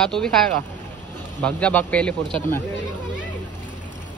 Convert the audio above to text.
तू भी खाएगा? भाग जा भाग पहले फुर्सत में।